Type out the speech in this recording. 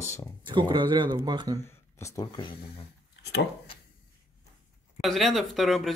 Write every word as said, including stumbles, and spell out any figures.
Вот. Сколько разрядов бахнем? Да столько же, думаю. Сто? Разрядов, второй образец.